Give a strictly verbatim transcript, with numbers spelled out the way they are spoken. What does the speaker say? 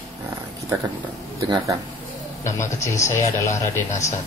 Nah, kita akan dengarkan. Nama kecil saya adalah Raden Hasan.